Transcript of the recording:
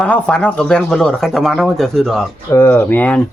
เฮาฝันเฮาก็แบ่งไปโลดเขาจะมาเฮาจะซื้อดอก เออแม่น